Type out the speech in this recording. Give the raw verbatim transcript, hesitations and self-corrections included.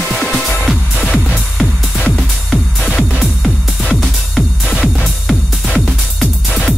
(no speech)